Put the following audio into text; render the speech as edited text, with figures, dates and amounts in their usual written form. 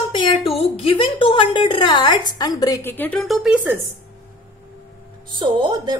Compared to giving 200 rats and breaking it into pieces. So